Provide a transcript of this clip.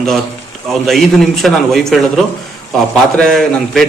ಒಂದು 5 ನಿಮಿಷ ನನ್ನ ವೈಫ್ ಹೇಳಿದ್ರು, ಆ ಪಾತ್ರೆ ನನ್ನ ಪ್ಲೇಟ್.